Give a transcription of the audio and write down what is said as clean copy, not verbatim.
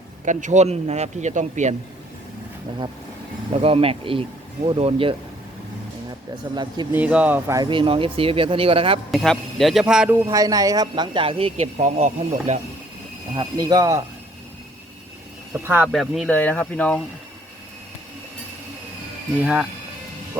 กันชนนะครับที่จะต้องเปลี่ยน นะครับ แล้วก็แม็กอีกโอ้โดนเยอะ นะครับเดี๋ยวสำหรับคลิปนี้ก็ฝากพี่น้อง FC ไว้เพียงเท่านี้ก่อนนะครับนะครับ เดี๋ยวจะพาดูภายในครับ หลังจากที่เก็บของออกให้หมดแล้ว นะครับ นี่ก็ สภาพแบบนี้เลยนะครับ พี่น้อง นี่ฮะ